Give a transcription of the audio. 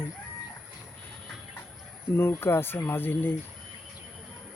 নৌকা আছে, মাঝি নেই।